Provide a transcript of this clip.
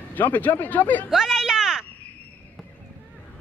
Jump it, jump it, jump it. Go, Layla.